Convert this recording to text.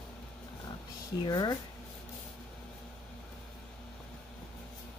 Up here.